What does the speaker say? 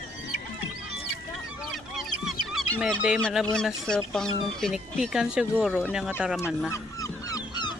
Meday man abe na sa pangpinikpikan siguro niya nga taraman na.